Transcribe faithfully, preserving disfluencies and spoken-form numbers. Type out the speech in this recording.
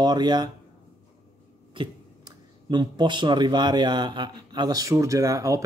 Che non possono arrivare a, a, ad assurgere a opere.